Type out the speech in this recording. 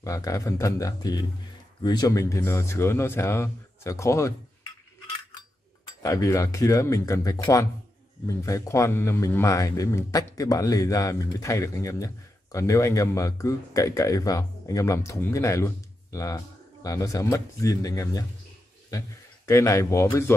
Và cái phần thân ra thì gửi cho mình thì nó sửa nó sẽ khó hơn. Tại vì là khi đó mình cần phải khoan, mình mài để mình tách cái bản lề ra mình mới thay được anh em nhé. Còn nếu anh em mà cứ cậy cậy vào, anh em làm thủng cái này luôn là nó sẽ mất zin anh em nhé. Đấy. Cây này vỏ với ruột.